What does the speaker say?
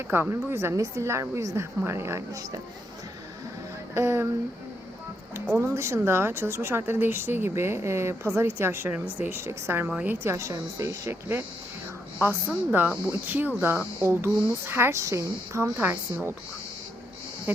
Tekamül bu yüzden. Nesiller bu yüzden var yani işte. Onun dışında çalışma şartları değiştiği gibi pazar ihtiyaçlarımız değişecek, sermaye ihtiyaçlarımız değişecek ve aslında bu 2 yılda olduğumuz her şeyin tam tersine olduk.